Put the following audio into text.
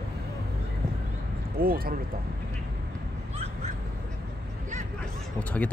오, 잘 올렸다. 자기.